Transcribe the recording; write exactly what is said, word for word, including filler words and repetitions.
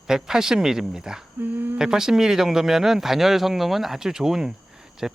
백팔십 밀리미터입니다. 음. 백팔십 밀리미터 정도면은 단열 성능은 아주 좋은.